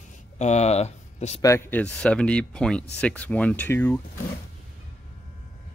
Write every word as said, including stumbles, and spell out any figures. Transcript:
Uh, the spec is seventy point six one two.